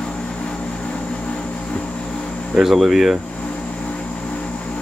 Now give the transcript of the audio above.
There's Olivia.